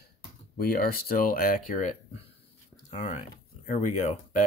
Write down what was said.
We are still accurate. All right, here we go. Back.